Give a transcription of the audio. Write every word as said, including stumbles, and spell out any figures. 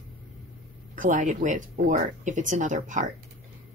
collided with or if it's another part.